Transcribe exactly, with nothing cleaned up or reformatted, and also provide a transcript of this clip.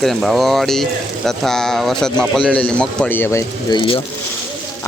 હવાવાળી તથા વરસાદમાં પલળેલી મગફળી છે ભાઈ, જોઈ લો.